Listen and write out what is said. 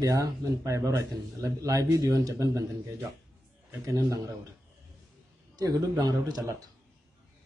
Media min pay bä ruac thi̱n, live video in cɛ ben ben thi̱n kɛ jɔak. Kɛ kɛn in da̱ŋ rɛw ti. Tëëkɛ dup da̱ŋ rɛw ti cɛ lat.